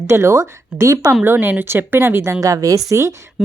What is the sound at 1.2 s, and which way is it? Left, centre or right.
Speech, right.